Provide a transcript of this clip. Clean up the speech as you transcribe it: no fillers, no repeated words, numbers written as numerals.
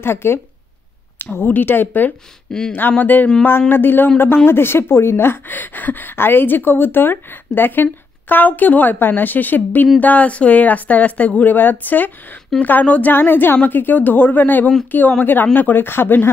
থাকে, হুডি টাইপের। আমাদের মাংনা দিলেও আমরা বাংলাদেশে পড়ি না। আর এই যে কবুতর দেখেন, কাউকে ভয় পায় না, সে বিন্দাস হয়ে রাস্তায় রাস্তায় ঘুরে বেড়াচ্ছে, কারণ ও জানে যে আমাকে কেউ ধরবে না এবং কেউ আমাকে রান্না করে খাবে না।